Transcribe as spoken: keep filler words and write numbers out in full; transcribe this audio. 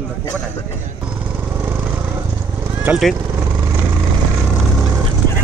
चल तेज।